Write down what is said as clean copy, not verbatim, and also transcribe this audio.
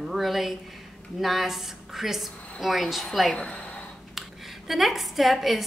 Really nice, crisp orange flavor. The next step is